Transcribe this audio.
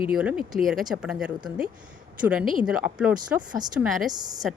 వీడియోలో మీకు క్లియర్గా చెప్పడం జరుగుతుంది. చూడండి, ఇందులో అప్లోడ్స్లో ఫస్ట్ మ్యారేజ్.